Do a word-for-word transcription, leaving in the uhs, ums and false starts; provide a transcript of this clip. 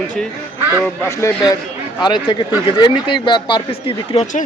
শুনছি তো আসলে আড়াই থেকে তিন কেজি এমনিতেই পার পিস কি বিক্রি হচ্ছে?